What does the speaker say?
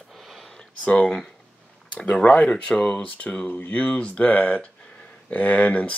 So the writer chose to use that, and